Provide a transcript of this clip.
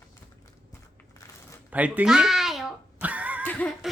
발등이? 까요.